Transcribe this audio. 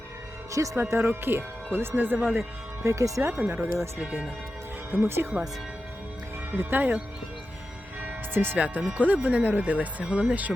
Числа та роки колись називали, про яке свято народилась людина. Тому всіх вас вітаю з цим святом. І коли б ви не народилися, головне, щоб